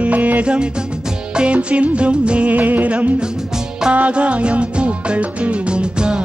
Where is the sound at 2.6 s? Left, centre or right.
Right.